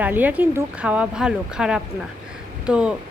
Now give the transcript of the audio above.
Dahlia কিন্তু খাওয়া ভালো, খারাপ না। তো।